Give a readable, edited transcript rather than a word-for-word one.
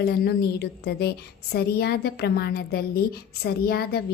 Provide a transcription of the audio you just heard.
ನೀಡುತ್ತದೆ. ಸರಿಯಾದ ಪ್ರಮಾಣದಲ್ಲಿ ಸರಿಯಾದ.